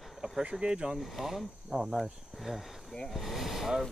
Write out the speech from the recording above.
A pressure gauge on them. Oh, nice. Yeah.